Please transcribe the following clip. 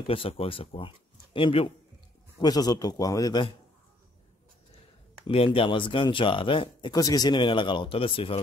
Questa qua, questa qua. In più questo sotto qua, vedete? Li andiamo a sganciare e così che se ne viene la calotta. Adesso vi farò